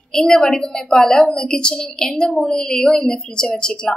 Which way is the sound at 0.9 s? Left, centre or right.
Centre.